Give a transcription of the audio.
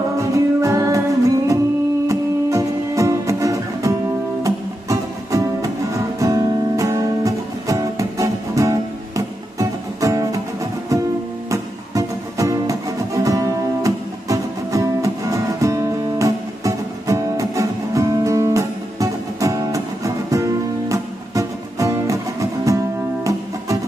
You and me.